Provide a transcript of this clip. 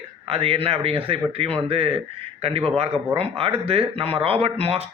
அது என்ன அப்படிங்கிறதை பற்றியும் வந்து கண்டிப்பாக பார்க்க போகிறோம். அடுத்து நம்ம ராபர்ட்.